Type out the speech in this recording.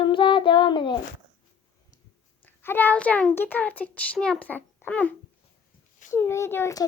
Videomuza devam edelim. Hadi Alcan, git artık çişini yap sen. Tamam. Şimdi videoyu kes.